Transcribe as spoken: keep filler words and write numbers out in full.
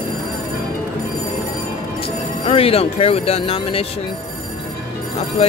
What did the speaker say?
I really don't care what denomination I play.